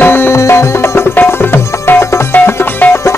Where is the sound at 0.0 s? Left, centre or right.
Left.